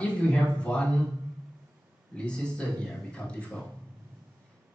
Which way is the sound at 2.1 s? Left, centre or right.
Centre.